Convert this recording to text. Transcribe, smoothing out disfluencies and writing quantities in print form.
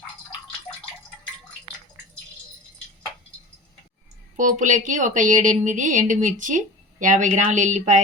పోపులకి ఒక 7-8 ఎండుమిర్చి, 50 గ్రాములు ఎల్లిపాయ.